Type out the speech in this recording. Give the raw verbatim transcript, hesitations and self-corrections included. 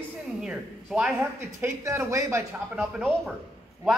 In here. So I have to take that away by chopping up and over.